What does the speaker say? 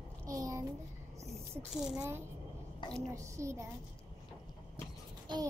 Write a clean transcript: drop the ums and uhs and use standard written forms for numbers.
And Sakina and Rashida.